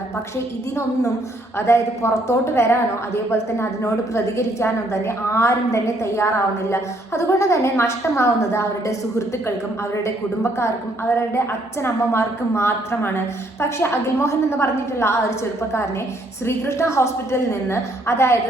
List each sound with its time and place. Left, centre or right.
1.5 s a woman's voice: left
16.5 s a woman's voice: left